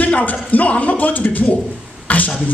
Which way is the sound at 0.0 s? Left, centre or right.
Left.